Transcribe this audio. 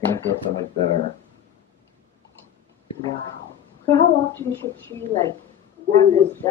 Gonna feel so much better. Wow. So how often should she like have this done?